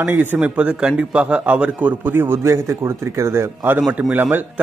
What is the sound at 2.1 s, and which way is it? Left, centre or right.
Speech, right.